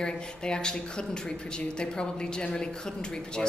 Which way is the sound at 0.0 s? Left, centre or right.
Centre.